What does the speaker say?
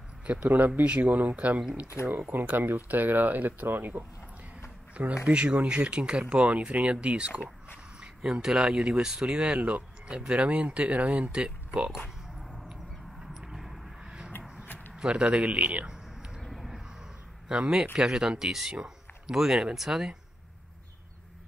Che per una bici con un cambio Ultegra elettronico, per una bici con i cerchi in carbonio, freni a disco e un telaio di questo livello è veramente veramente poco. Guardate che linea. A me piace tantissimo. Voi che ne pensate?